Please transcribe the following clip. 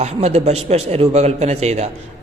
Ahmad ബഷ്ബഷ് രൂപകൽപ്പന ചെയ്ത.